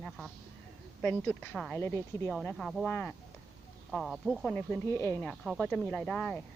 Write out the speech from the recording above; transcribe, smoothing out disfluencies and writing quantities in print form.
นะคะ เป็นจุดขายเลยทีเดียวนะคะ เพราะว่า ผู้คนในพื้นที่เองเนี่ยเขาก็จะมีรายได้